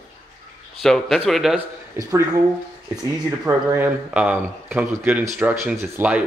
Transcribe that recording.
So that's what it does. It's pretty cool. It's easy to program. Comes with good instructions. It's light.